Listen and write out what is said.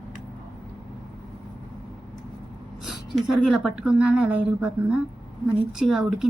చూసారుగా ఇలా పట్టుకోగానే ఎలా ఇరిగిపోతుందో, మంచిగా ఉడికి.